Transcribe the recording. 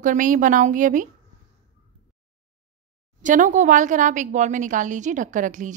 Cooker में ही बनाऊंगी अभी। चनों को उबाल कर आप एक बॉल में निकाल लीजिए, ढककर रख लीजिए।